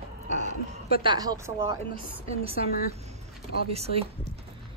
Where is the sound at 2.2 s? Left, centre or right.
Right.